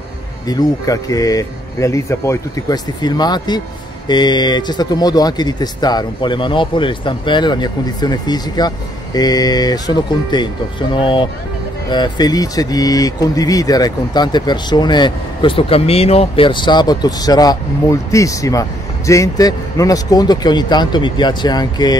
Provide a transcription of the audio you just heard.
Di Luca che realizza poi tutti questi filmati, e c'è stato modo anche di testare un po' le manopole, le stampelle, la mia condizione fisica, e sono contento, sono felice di condividere con tante persone questo cammino. Per sabato ci sarà moltissima gente, non nascondo che ogni tanto mi piace anche